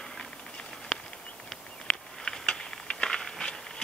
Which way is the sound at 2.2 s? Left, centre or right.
Centre.